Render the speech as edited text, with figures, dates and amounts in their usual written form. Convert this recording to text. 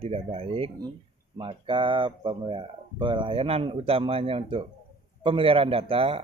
Tidak baik, maka pelayanan utamanya untuk pemeliharaan data.